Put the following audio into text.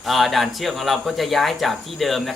ด่านเชือกของเราก็จะย้ายจากที่เดิมนะ